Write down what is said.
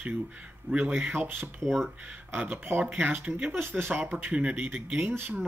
To really help support the podcast and give us this opportunity to gain some